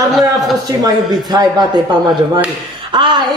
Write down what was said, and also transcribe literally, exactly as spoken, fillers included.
Noi am fost cei mai iubiți. Hai, bate palma, Giovanni. Hai!